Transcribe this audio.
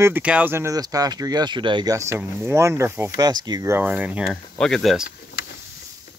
Moved the cows into this pasture yesterday. Got some wonderful fescue growing in here. Look at this.